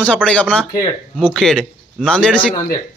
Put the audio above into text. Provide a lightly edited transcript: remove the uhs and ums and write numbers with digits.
सा पड़ेगा अपना? मुखेड़। मुखेड़, नांदेड़ से। नांदेड़।